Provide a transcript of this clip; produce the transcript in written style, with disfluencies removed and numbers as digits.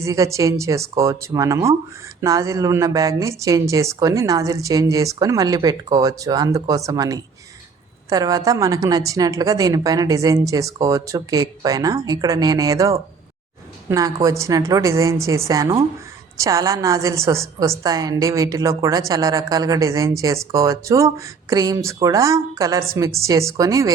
ఈజీగా చేంజ్ చేసుకోవచ్చు. మనము నాజిల్ ఉన్న బ్యాగ్ని చేంజ్ చేసుకొని, నాజిల్ చేంజ్ చేసుకొని మళ్ళీ పెట్టుకోవచ్చు. అందుకోసమని తర్వాత మనకు నచ్చినట్లుగా దీనిపైన డిజైన్ చేసుకోవచ్చు కేక్ పైన. ఇక్కడ నేను ఏదో నాకు వచ్చినట్లు డిజైన్ చేశాను. చాలా నాజిల్స్ వస్తాయండి వీటిలో కూడా. చాలా రకాలుగా డిజైన్ చేసుకోవచ్చు. క్రీమ్స్ కూడా కలర్స్ మిక్స్ చేసుకొని.